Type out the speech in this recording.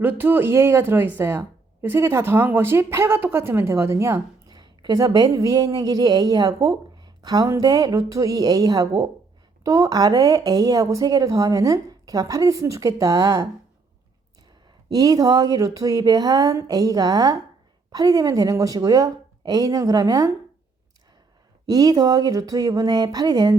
루트 2a가 들어있어요. 이 세 개 다 더한 것이 8과 똑같으면 되거든요. 그래서 맨 위에 있는 길이 a하고 가운데 루트 2a하고 또 아래 a하고 세 개를 더하면은 걔가 8이 됐으면 좋겠다. 2 더하기 루트 2배 한 a가 8이 되면 되는 것이고요. A는 그러면 2 더하기 루트 2분의 8이 되는.